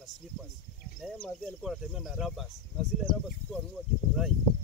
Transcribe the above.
Na slippers. Na yeye madhe alikuwa anatembea na rubbers. Na zile rubbers tulikuwa tunanunua Githurai.